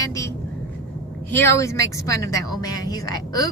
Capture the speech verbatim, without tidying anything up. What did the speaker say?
Andy. He always makes fun of that old man. He's like, ooh.